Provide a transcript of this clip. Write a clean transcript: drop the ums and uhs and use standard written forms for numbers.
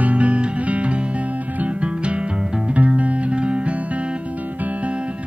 (no speech)